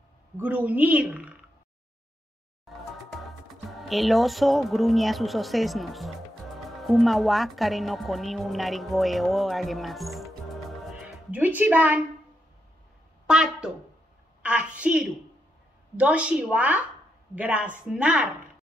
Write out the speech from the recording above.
Gruñir. El oso gruñe a sus osesnos. Kuma wa kare no ko ni unari goe o agemasu. 11番, pato, ahiru. 動詞は graznar.